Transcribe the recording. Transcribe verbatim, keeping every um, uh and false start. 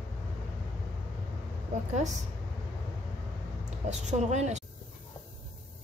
Waa kaas, waa isku soo noqonayna.